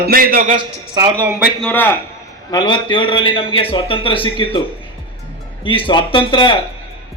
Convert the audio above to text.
15 August 1947ರಲ್ಲಿ ನಮಗೆ ಸ್ವಾತಂತ್ರ್ಯ ಸಿಕ್ಕಿತ್ತು. ಈ ಸ್ವಾತಂತ್ರ್ಯ.